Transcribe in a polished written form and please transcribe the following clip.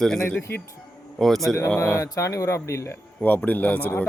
ஏன்னா இது ஹீட். ஓ சரி. நம்ம சாணி உரம் அப்படி இல்லை. ஓ அப்படி இல்லை. சரி.